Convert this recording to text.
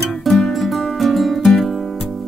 (no speech)